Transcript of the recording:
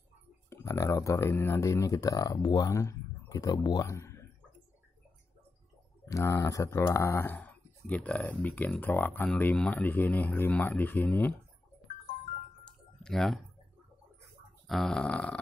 Pada rotor ini nanti ini kita buang, kita buang. Nah, setelah kita bikin coakan 5 di sini, 5 di sini ya.